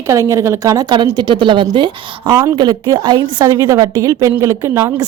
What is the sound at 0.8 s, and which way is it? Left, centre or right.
A woman's voice, right.